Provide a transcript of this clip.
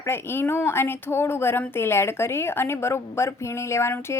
આપણે ઈનો અને થોડું ગરમ તેલ એડ કરી અને બરોબર ફીણી લેવાનું છે.